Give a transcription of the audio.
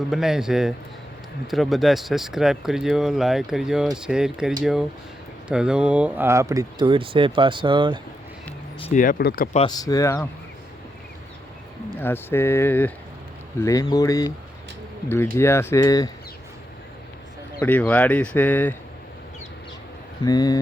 બનાવી છે. મિત્રો, બધા સબસ્ક્રાઈબ કરજો, લાઈક કરજો, શેર કરજો. તો જુઓ, આ આપણી તુર છે પાછળ, પછી આપણો કપાસ છે. આ છે લીંબુડી, દૂધિયા છે, આપણી વાડી છે ને.